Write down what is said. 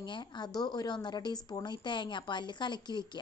അത് ഒരു 1.5 ടീസ്പൂൺ ഈ തേങ്ങാപ്പാലിൽ കലക്കി വെക്കുക.